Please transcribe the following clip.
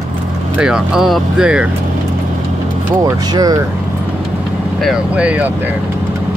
They are up there for sure. They are way up there.